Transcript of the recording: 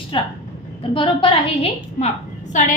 Extra. तर बरोबर आहे हे माप. साडे.